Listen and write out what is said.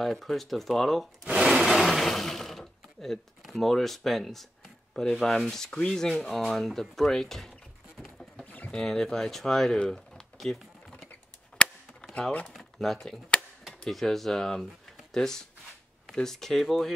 I push the throttle, the motor spins. But if I'm squeezing on the brake, and if I try to give power, nothing, because this cable here.